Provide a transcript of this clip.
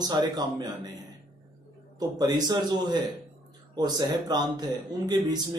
सारे काम में आने हैं। तो परिसर जो है और सह प्रांत है उनके बीच में।